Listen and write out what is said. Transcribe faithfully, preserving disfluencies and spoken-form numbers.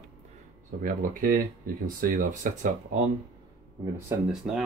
So if we have a look here, you can see that I've set up on. I'm gonna send this now.